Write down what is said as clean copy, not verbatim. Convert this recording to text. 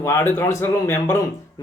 Ward കൗൺസിലറും മെമ്പറും.